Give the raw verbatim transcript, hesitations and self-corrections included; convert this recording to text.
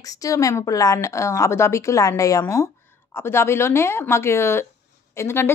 Next మేము ఇప్పుడు land అబుదాబికి land అయ్యాము. అబుదాబిలోనే మాకు ఎందుకంటే.